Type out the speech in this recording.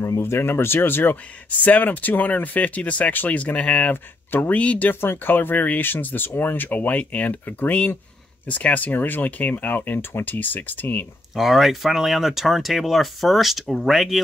Removed there. Number 007 of 250. This actually is going to have three different color variations, this orange, a white, and a green. This casting originally came out in 2016. All right, finally on the turntable, our first regular.